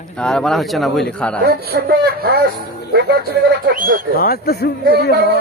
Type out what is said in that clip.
আর মারা হচ্ছে না বুঝলি, খারাপ। খুব সুন্দর হাঁস ওপার চলে গেল চোখ। হাঁস তো।